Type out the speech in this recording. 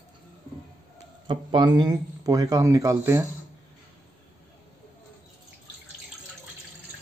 अब पानी पोहे का हम निकालते हैं।